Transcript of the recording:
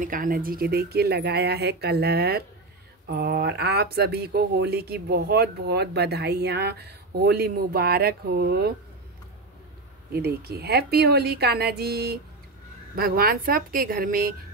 कान्हा जी के देखिए लगाया है कलर। और आप सभी को होली की बहुत बहुत बधाइयाँ, होली मुबारक हो। ये देखिए हैप्पी होली कान्हा जी। भगवान सबके घर में।